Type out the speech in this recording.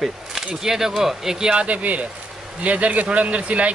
एक ये देखो, एक ये आते फिर लेदर के थोड़े अंदर सिलाई।